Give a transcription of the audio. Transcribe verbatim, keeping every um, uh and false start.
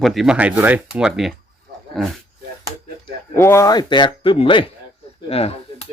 เพิ่นสิมาให้ตัวใดงวดนี้ อ่า โอ้ยแตกตึมเลย เออ